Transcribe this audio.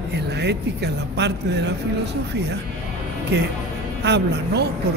En la ética, la parte de la filosofía que habla no por